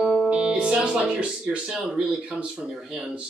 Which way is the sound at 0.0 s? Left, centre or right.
Centre.